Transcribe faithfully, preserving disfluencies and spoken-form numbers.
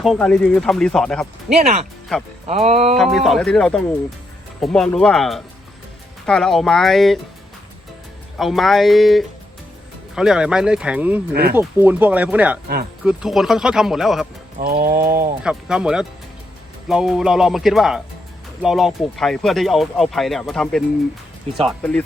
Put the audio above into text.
โครงการจริงๆทำรีสอร์ทนะครับ เนี่ยนะ ครับ อ๋อ ทำรีสอร์ทแล้วทีนี้เราต้องผมมองดูว่า ถ้าเราเอาไม้ เอาไม้เขาเรียกอะไรไม้เนื้อแข็ง หรือพวกปูนพวกอะไรพวกเนี้ย อ่า คือทุกคนเขาเขาทำหมดแล้วอะครับ อ๋อ ครับทำหมดแล้ว เราเราลองมาคิดว่า เราลองปลูกไผ่เพื่อที่จะเอาเอาไผ่เนี่ยมาทำเป็น รีสอร์ท เป็นรี